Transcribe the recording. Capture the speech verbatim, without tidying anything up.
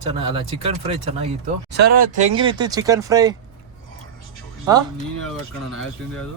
ಚೆನ್ನಾ ಅಲ್ಲ, chicken fry ಚೆನ್ನಾಗಿತ್ತು. ಶರತ್, ಹೆಂಗಿತ್ತು ಚಿಕನ್ ಫ್ರೈ? ಹಾ. ನೀನ್ ಹೇಳ್ಬೇಕು ಕಣ, ನಾ ತಿಂದೆ ಅದು.